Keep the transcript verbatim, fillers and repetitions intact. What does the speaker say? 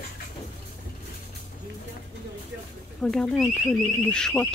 Regardez un peu le, le choix.